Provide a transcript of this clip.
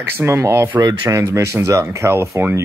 Maximum Off-Road Transmissions out in California.